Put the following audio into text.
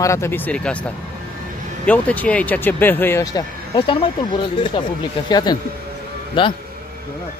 Arată biserica asta. Ia uite ce e aici, ce behă e ăștia. Ăștia nu mai tulbură liniștea publică, fii atent. Da?